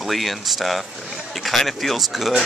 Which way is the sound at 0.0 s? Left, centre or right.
Centre.